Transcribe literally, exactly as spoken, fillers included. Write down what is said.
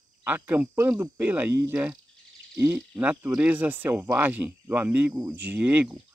Acampando pela Ilha e Natureza Selvagem, do amigo Diego.